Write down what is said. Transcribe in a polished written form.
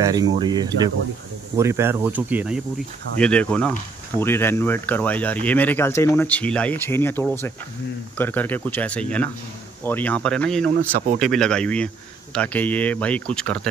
Repairing हो रही है, देखो वो रिपेयर हो चुकी है ना ये पूरी। ये देखो ना पूरी रेनोवेट करवाई जा रही है। मेरे ख्याल से इन्होंने छीला है छेनिया तोड़ों से कर करके कुछ ऐसे ही है ना। और यहाँ पर है ना ये इन्होंने सपोर्टें भी लगाई हुई हैं ताकि ये भाई कुछ करते।